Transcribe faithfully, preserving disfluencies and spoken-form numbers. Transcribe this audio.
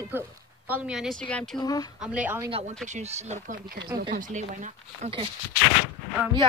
Put follow me on Instagram too. Uh-huh. I'm late. I only got one picture. It's Lil Pump because Lil Okay. Pump's late. Why not? Okay. Um, yeah.